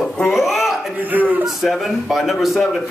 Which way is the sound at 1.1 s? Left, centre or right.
Right.